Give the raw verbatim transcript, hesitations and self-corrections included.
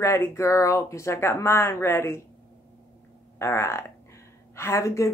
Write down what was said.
Ready, girl, 'cause I got mine ready. All right. Have a good